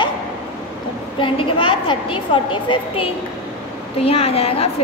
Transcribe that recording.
तो 20 के बाद 30, 40, 50, तो यहाँ आ जाएगा।